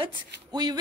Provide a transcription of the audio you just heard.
We.